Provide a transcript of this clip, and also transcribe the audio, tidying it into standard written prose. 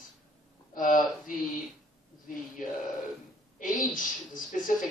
The age, the specific